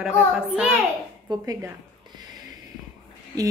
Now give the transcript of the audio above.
Agora vai passar, vou pegar.